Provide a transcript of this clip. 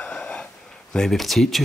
Maybe the teacher.